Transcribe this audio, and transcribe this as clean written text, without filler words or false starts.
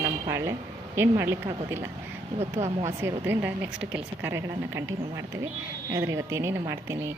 ನಮ್ಮ ಪಾಳೆ ಏನು ಮಾಡಲಿಕ್ಕಾಗೋದಿಲ್ಲ. ಇವತ್ತು ಅಮಾವಾಸ್ಯೆ ಇರೋದ್ರಿಂದ ನೆಕ್ಸ್ಟ್ ಕೆಲಸ ಕಾರ್ಯಗಳನ್ನು ಕಂಟಿನ್ಯೂ ಮಾಡ್ತೀವಿ. ಹಾಗಾದರೆ ಇವತ್ತು ಏನೇನು ಮಾಡ್ತೀನಿ?